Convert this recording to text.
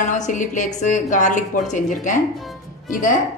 Chilli flakes, garlic போட்டு செஞ்சுருக்கேன். இதை.